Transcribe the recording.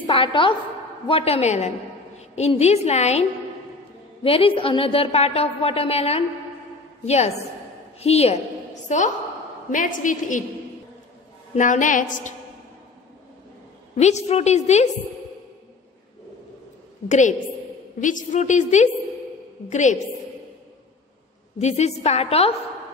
Part of watermelon. In this line, where is another part of watermelon? Yes, here. So, match with it. Now next, which fruit is this? Grapes. Which fruit is this? Grapes. This is part of